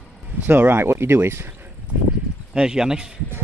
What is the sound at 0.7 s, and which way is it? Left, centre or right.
Speech, right.